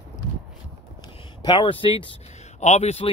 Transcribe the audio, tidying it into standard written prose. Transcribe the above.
Power seats, obviously.